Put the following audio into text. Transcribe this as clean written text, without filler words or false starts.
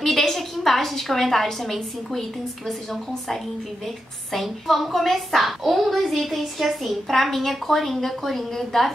Me deixa aqui embaixo nos comentários também 5 itens que vocês não conseguem viver sem. Vamos começar. Um dos itens que, assim, pra mim é coringa, coringa da